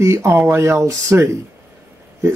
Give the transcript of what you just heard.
RALC. It